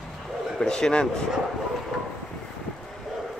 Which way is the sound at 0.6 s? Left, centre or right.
Centre.